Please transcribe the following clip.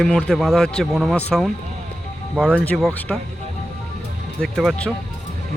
এই মুহূর্তে বাঁধা হচ্ছে বনমাস সাউন্ড 12 ইঞ্চি বক্সটা দেখতে পাচ্ছ।